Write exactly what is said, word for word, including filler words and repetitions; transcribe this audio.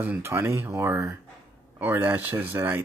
twenty, or, or that's just that I.